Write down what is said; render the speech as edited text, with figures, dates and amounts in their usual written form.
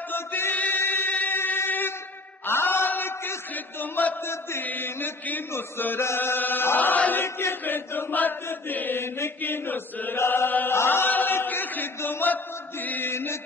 दीन, आल की खिदमत दीन की नुसरत, आल की खिदमत दीन की नुसरत, आल की खिदमत दीन।